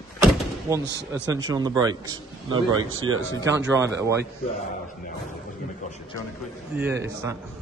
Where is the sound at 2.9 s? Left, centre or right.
Right.